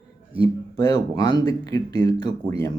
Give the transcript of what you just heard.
இப்போ வாழ்ந்துக்கிட்டு இருக்கக்கூடிய.